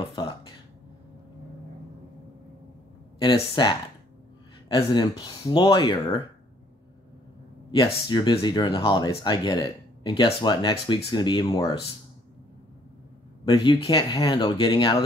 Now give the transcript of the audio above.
a fuck. And it's sad. As an employer, yes, you're busy during the holidays. I get it. And guess what? Next week's going to be even worse. But if you can't handle getting out of